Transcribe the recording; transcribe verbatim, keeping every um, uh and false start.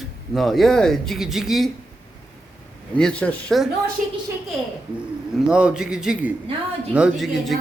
No, yeah, jiggy jiggy. Nie trzesz się? No shaky shaky. No, jiggy jiggy. No jiggy No jiggy. Jiggy.